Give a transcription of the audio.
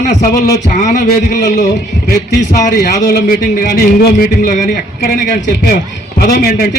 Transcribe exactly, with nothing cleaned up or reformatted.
సభల్లో, చాలా వేదికలలో ప్రతిసారి యాదవుల మీటింగ్ కానీ, ఇంకో మీటింగ్లో కానీ, ఎక్కడైనా కానీ చెప్పే పదం ఏంటంటే.